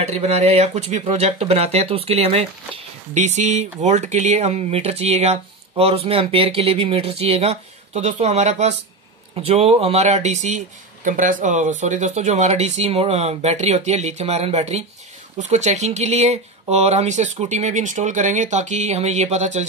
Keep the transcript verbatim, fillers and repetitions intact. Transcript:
Battery बना रहे हैं या कुछ भी प्रोजेक्ट बनाते हैं तो उसके लिए हमें डीसी वोल्ट के लिए हम मीटर चाहिएगा और उसमें एम्पेयर के लिए भी मीटर चाहिएगा। तो दोस्तों हमारे पास जो हमारा DC compress sorry दोस्तों जो हमारा डीसी बैटरी होती है lithium iron battery, उसको चेकिंग के लिए, और हम इसे स्कूटी में भी इंस्टॉल करेंगे ताकि हमें ये पता चल।